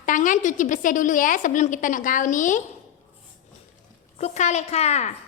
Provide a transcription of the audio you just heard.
Tangan cuci bersih dulu ya sebelum kita nak gaul ni. คลุกเคล้าเลยค่ะ.